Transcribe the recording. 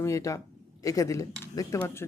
তুমি এটা এঁকে দিলে, দেখতে পাচ্ছ।